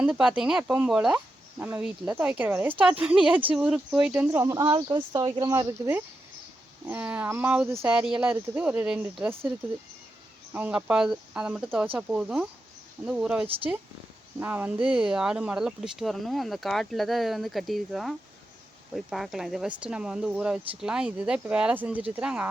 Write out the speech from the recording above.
வந்து பார்த்திங்கன்னா எப்பவும் போல் நம்ம வீட்டில் துவைக்கிற வேலையை ஸ்டார்ட் பண்ணியாச்சு. ஊருக்கு போயிட்டு வந்து ரொம்ப நாள் கழிச்சு துவைக்கிற மாதிரி இருக்குது. அம்மாவது சேரீயெல்லாம் இருக்குது, ஒரு 2 ட்ரெஸ் இருக்குது அவங்க அப்பாவது, அதை மட்டும் துவைச்சா போதும். வந்து ஊற வச்சுட்டு நான் வந்து ஆடு மாடெல்லாம் பிடிச்சிட்டு வரணும். அந்த காட்டில் தான் வந்து கட்டியிருக்கிறோம், போய் பார்க்கலாம். இதை ஃபஸ்ட்டு நம்ம வந்து ஊற வச்சுக்கலாம். இதுதான் இப்போ வேலை செஞ்சுட்டு இருக்கிறாங்க.